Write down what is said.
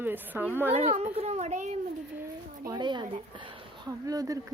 செம்ம அழகு. அமுக்குறோம், உடையவே மாட்டேங்குது. உடையாது, அவ்வளோ இது இருக்கு.